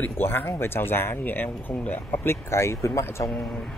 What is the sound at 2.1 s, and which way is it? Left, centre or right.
Speech, left.